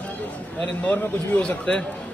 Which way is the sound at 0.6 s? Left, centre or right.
Left.